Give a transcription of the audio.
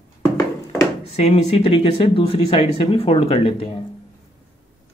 Same इसी तरीके से दूसरी साइड से भी फोल्ड कर लेते हैं।